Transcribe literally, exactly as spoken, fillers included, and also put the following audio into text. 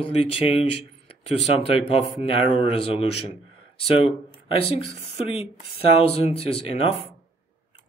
Change to some type of narrow resolution. So I think three thousand is enough.